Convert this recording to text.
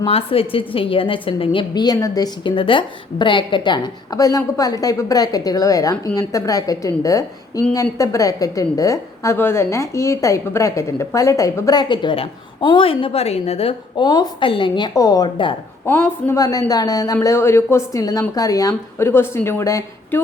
Mass വെച്ച് ചെയ്യുകയെന്ന് വെച്ചിട്ടുണ്ടെങ്കിൽ ബി എന്ന് ഉദ്ദേശിക്കുന്നത് ബ്രാക്കറ്റാണ്. അപ്പോൾ അതിൽ നമുക്ക് പല ടൈപ്പ് ബ്രാക്കറ്റുകൾ വരാം. ഇങ്ങനത്തെ ബ്രാക്കറ്റ് ഉണ്ട്, ഇങ്ങനത്തെ ബ്രാക്കറ്റ് ഉണ്ട്, അതുപോലെ തന്നെ ഈ ടൈപ്പ് ബ്രാക്കറ്റ് ഉണ്ട്. പല ടൈപ്പ് ബ്രാക്കറ്റ് വരാം. ഓ എന്ന് പറയുന്നത് ഓഫ് അല്ലെങ്കിൽ ഓർഡർ. ഓഫ് എന്ന് പറഞ്ഞാൽ എന്താണ്? നമ്മൾ ഒരു ക്വസ്റ്റ്യനിൽ നമുക്കറിയാം, ഒരു ക്വസ്റ്റ്യന്റെ കൂടെ ടു.